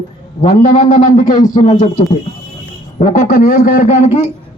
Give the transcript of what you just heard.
100 100 మందికే ఇస్తుందని చెప్పి ఒక్కొక్క నియోజకవర్గానికి.